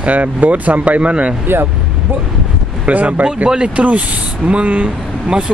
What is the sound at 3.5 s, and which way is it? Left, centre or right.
Speech, right.